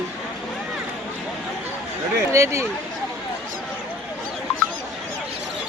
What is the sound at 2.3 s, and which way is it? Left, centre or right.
Speech, right.